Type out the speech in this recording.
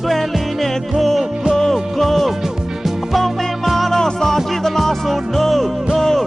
တွဲလေးနဲ့ကိုကိုကိုအပေါင်းသင်းမှာတော့စာရှိသလားဆို no no.